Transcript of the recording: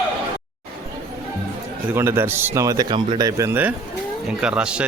ఇదిగోండి దర్శనం అయితే కంప్లీట్ అయిపోయింది. ఇంకా రష్.